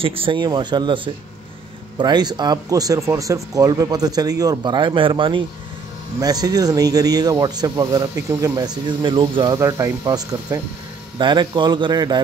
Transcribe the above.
Chicks हैं ये माशाल्लाह से। प्राइस आपको सिर्फ़ और सिर्फ कॉल पे पता चलेगी और बराए मेहरबानी मैसेजेस नहीं करिएगा व्हाट्सएप वगैरह पे, क्योंकि मैसेजेस में लोग ज़्यादातर टाइम पास करते हैं। डायरेक्ट कॉल करें, डायरेक्ट।